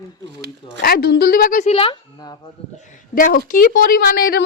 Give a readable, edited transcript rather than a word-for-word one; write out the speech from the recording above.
এই দুন্দুল দিবা কইছিলা? দেখো কি পরিমাণে এটার।